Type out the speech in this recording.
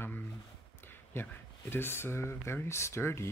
Yeah, it is very sturdy.